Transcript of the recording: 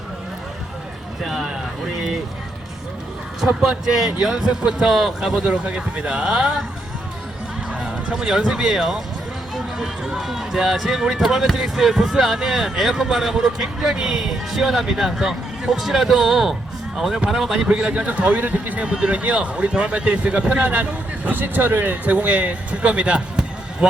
자, 우리 첫 번째 연습부터 가보도록 하겠습니다. 자, 처음은 연습이에요. 자, 지금 우리 더멀 매트릭스 부스 안은 에어컨 바람으로 굉장히 시원합니다. 그래서 혹시라도 오늘 바람은 많이 불긴 하지만 좀 더위를 느끼시는 분들은요, 우리 더멀 매트릭스가 편안한 휴식처를 제공해 줄 겁니다.